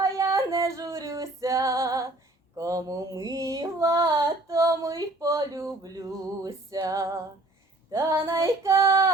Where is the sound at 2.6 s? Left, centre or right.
Right.